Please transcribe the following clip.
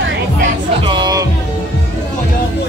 我发出的。